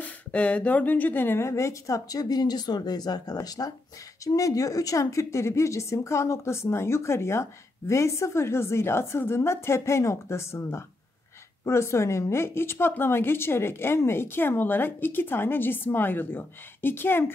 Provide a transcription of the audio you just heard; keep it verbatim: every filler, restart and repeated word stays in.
E, dördüncü deneme ve kitapçığı birinci sorudayız arkadaşlar. Şimdi ne diyor? üç M kütleli bir cisim K noktasından yukarıya V sıfır hızıyla atıldığında tepe noktasında. Burası önemli. İç patlama geçirerek M ve iki M olarak iki tane cisme ayrılıyor. iki M